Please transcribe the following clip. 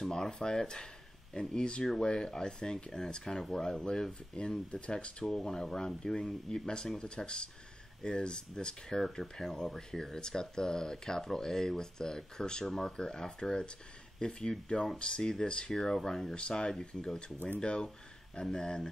To modify it. An easier way, I think, and it's kind of where I live in the text tool whenever I'm messing with the text, is this character panel over here. It's got the capital A with the cursor marker after it. If you don't see this here over on your side, you can go to Window and then